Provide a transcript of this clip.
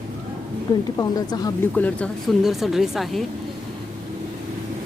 20 पाऊंडाचा हा ब्ल्यू कलरचा सुंदरसा ड्रेस आहे.